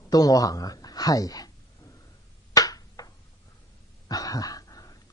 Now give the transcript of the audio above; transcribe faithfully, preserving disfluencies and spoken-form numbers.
到我行啊。係。